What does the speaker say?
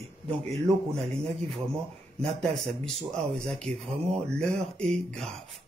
Donc eloko nalingaki vraiment natalisa biso awa eza ke vraiment l'heure est grave.